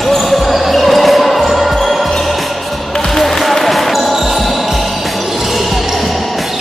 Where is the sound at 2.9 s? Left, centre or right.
Centre.